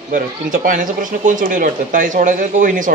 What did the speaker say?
बरं, तुमचा पाण्याचा प्रश्न कोण सोडवेल वाटतं, ताई सोडायचा का वहिनी?